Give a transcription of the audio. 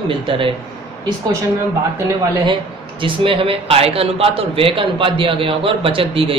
मिलता रहे। इस क्वेश्चन में हम बात करने वाले हैं जिसमें हमें आय का अनुपात और व्यय का अनुपात दिया गया होगा और बचत दी गई।